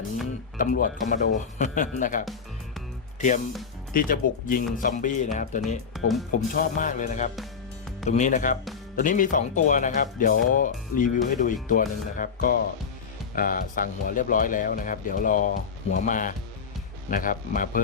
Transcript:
ตำรวจคอมมานโด นะครับ เตรียมที่จะบุกยิงซอมบี้นะครับ ตัวนี้ผมชอบมากเลยนะครับ ตรงนี้นะครับ ตัวนี้มี 2 ตัวนะครับ เดี๋ยวรีวิวให้ดูอีกตัวหนึ่งนะครับ ก็ สั่งหัวเรียบร้อยแล้วนะครับ เดี๋ยวรอหัวมานะครับ มาเพิ่ม